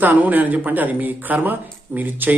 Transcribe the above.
నేను చెప్పంటే అది మీ కర్మ, మీరు.